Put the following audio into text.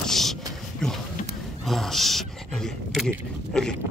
씨, 요, 아, 씨, 여기, 여기, 여기.